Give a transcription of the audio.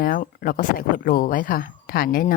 แล้วเราก็ใส่ขวดโหลไว้ค่ะ ทานได้นาน